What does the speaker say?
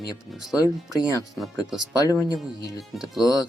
Є промислові підприємства, наприклад, спалювання вугілля, теплова.